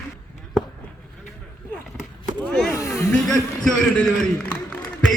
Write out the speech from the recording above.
മികച്ച ഒരു ഡെലിവറി.